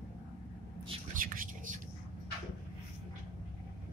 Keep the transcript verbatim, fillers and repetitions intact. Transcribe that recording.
チクチクしてます。